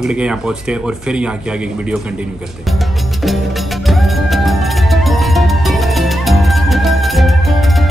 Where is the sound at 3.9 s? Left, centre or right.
Centre.